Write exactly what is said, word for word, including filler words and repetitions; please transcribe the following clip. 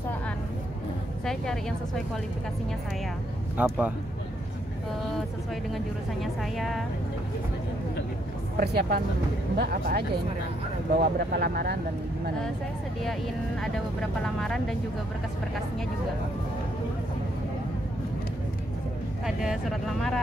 Perusahaan. Saya cari yang sesuai kualifikasinya saya. Apa? E, sesuai dengan jurusannya saya. Persiapan Mbak apa aja ini? Bawa berapa lamaran dan gimana? E, saya sediain ada beberapa lamaran dan juga berkas-berkasnya juga. Ada surat lamaran.